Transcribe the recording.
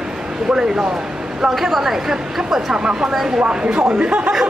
กูก็เลยลองแค่ตอนไหนแค่เปิดฉากมาห้องนั้นกูวางกูถอดเลย